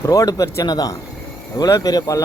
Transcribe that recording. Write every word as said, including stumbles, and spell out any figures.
Road பிரச்சனை தான். எவ்வளோ பெரிய பள்ளம்.